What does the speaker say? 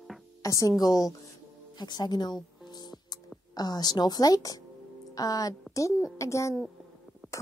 a single hexagonal snowflake. Didn't again.